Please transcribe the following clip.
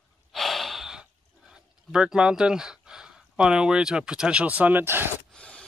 Burke Mountain, on our way to a potential summit.